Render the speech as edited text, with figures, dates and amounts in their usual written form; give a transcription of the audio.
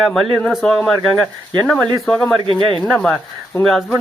மல்லி வந்து சோகமா இருக்காங்க. என்ன மல்லி சோகமா இருக்கீங்க, என்னம்மா உங்க ஹஸ்பண்ட்?